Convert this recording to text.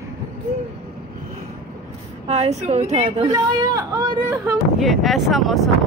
हाँ, इसको उठा दो। बुलाया और हम ये ऐसा मौसम।